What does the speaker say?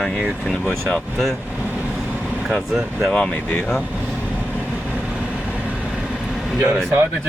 Yükünü boşalttı. Kazı devam ediyor. Böyle. Yani sadece